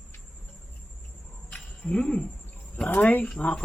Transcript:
Ay, mga.